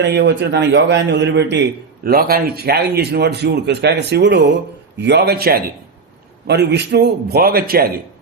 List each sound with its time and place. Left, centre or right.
0.0 s a man's voice: right